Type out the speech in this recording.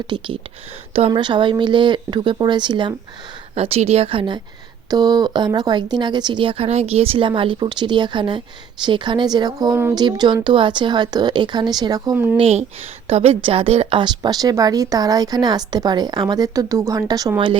Ticket. তো আমরা সবাই মিলে ঢুকে পড়েছিলাম চিড়িয়াখানায়। তো আমরা কয়েকদিন আগে চিড়িয়াখানায় গিয়েছিলাম, আলিপুর চিড়িয়াখানায়। সেখানে যেরকম জীবজন্তু আছে হয়তো এখানে সেরকম নেই, তবে যাদের আশপাশে বাড়ি তারা এখানে আসতে পারে। আমাদের তো 2 ঘন্টা সময়।